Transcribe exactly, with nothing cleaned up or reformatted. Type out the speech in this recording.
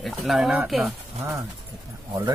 ఎట్లా అయినా. Okay. Already.